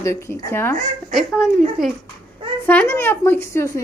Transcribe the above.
Dakika. Efendim İpek. Sen de mi yapmak istiyorsun?